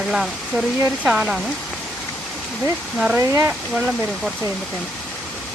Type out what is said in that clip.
വെള്ളമാണ്, ചെറിയൊരു ചാലാണ് ഇത്. നിറയെ വെള്ളം വരും കുറച്ച് കഴിയുമ്പോഴത്തേന്.